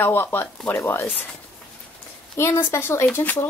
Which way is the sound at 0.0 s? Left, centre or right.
Left.